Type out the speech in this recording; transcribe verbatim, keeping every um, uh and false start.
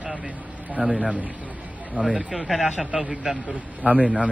আমিন। আমিন আমিন আমিন। তাদেরকে ওখানে আসার তৌফিক দান করুক। আমিন আমিন।